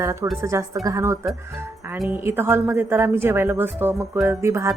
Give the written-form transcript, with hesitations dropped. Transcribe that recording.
जरा थोडंसं जास्त घाण होतं. आणि इथं हॉलमध्ये तर आम्ही जेवायला बसतो, मग कधी भात.